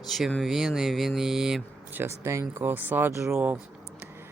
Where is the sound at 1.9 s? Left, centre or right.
Right.